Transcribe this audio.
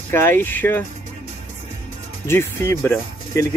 Caixa de fibra, aquele que